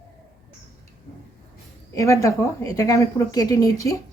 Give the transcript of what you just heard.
এবার দেখো এটাকে আমি পুরো কেটে নিয়েছি।